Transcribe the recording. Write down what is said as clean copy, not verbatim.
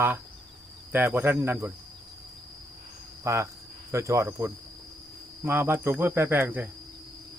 แต่บ่ทันนั่นพุ่น ปลาชอดๆพุ่น มาจบเพื่อแปลงๆสิ